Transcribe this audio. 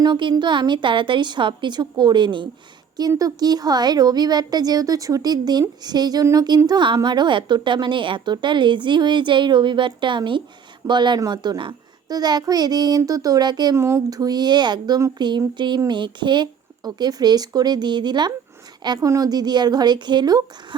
কিন্তু আমি তাড়াতাড়ি সব কিছু করে নিই। কিন্তু কি হয়, রবিবারটা যেহেতু ছুটির দিন, সেই জন্য কিন্তু আমারও এতটা লেজি হয়ে যায় রবিবারটা আমি, বলার মতো না। তো দেখো এদিকে কিন্তু তোরাকে মুখ ধুইয়ে একদম ক্রিম ট্রিম মেখে ওকে ফ্রেশ করে দিয়ে দিলাম। এখনও দিদি আর ঘরে খেলুক।